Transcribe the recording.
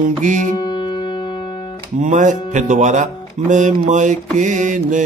मैं, फिर दोबारा, मैं मायके।